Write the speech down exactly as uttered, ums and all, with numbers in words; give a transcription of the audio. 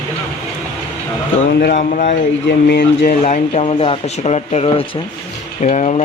তো বন্ধুরা, আমরা এই যে মেন যে লাইনটা আমাদের আকাশি কালারটা রয়েছে, এবার আমরা।